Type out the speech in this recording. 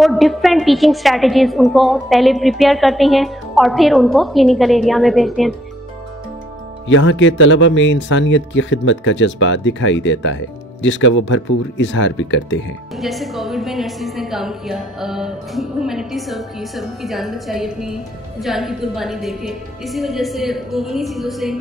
Different teaching strategies उनको पहले prepare करते हैं और फिर उनको क्लिनिकल एरिया में भेजते हैं। यहाँ के तलबा में इंसानियत की खिदमत का जज्बा दिखाई देता है, जिसका वो भरपूर इजहार भी करते हैं। जैसे कोविड में नर्सेज ने काम किया, ह्यूमैनिटी सर्व की, सबकी जान बचाई, अपनी जान की कुर्बानी देके, इसी वजह से उन्हीं चीज़ों से।